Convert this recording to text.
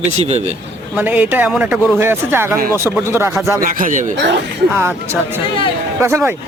বেশি পাবে। মানে এটা এমন একটা গরু হয়ে আছে যে আগামী বছর পর্যন্ত রাখা যাবে। রাখা যাবে। আচ্ছা আচ্ছা, রাসেল ভাই।